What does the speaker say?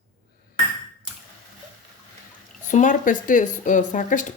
ಸುಮಾರು ಪೇಸ್ಟೇ, ಸಾಕಷ್ಟು.